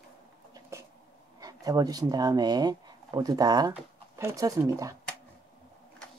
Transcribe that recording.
이렇게 접어주신 다음에 모두 다 펼쳐줍니다.